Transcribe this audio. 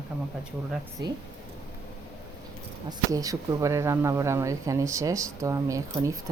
মাখা মাখা ঝোল রাখছি। আজকে শুক্রবারের রান্না বাড়া আমার এখানে শেষ। তো আমি এখন ইফতার।